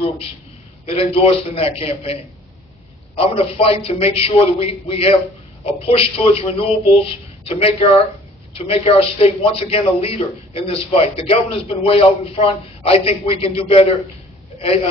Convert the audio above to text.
Groups that endorsed in that campaign. I'm going to fight to make sure that we have a push towards renewables to make our state once again a leader in this fight. The governor's been way out in front. I think we can do better.